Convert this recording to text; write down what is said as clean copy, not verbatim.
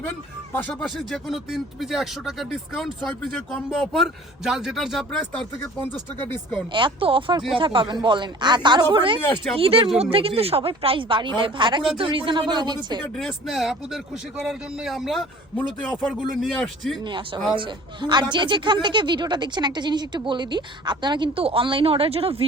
পাশাপাশি যে কোনো 3 পিসে 100 টাকা ডিসকাউন্ট, 6 পিসে কম্বো অফার, যার যেটার যা প্রাইস তার থেকে 50 টাকা ডিসকাউন্ট। এত অফার কোথায় পাবেন বলেন? আর তারপরে ঈদের মধ্যে কিন্তু সবাই প্রাইস বাড়িয়ে দেয়, ভাইরা কিন্তু রিজনেবল দিচ্ছে। ড্রেস নেয়, আপুদের খুশি করার জন্যই আমরা মূলত এই অফারগুলো নিয়ে আসছি। নিয়ে আসা হয়েছে। আর যে যেখান থেকে ভিডিওটা দেখছেন একটা জিনিস একটু বলে দিই, আপনারা কিন্তু অনলাইন অর্ডার জন্য।